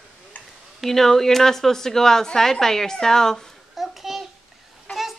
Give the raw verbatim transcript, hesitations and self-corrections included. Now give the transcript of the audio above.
You know, you're not supposed to go outside by yourself. Okay. Just